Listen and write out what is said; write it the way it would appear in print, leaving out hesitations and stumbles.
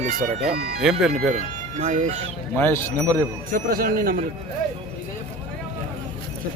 ఇస్తారట. ఏం పేరు నీ పేరు? మహేష్. మహేష్, నెంబర్ చెప్పు. చెప్పు, నీ నెంబర్.